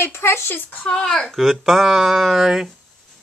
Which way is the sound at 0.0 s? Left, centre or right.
Left.